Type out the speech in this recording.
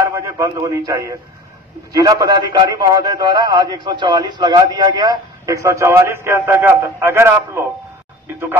बजे बंद होनी चाहिए। जिला पदाधिकारी महोदय द्वारा आज 144 लगा दिया गया। 144 के अंतर्गत अगर आप लोग दुकान।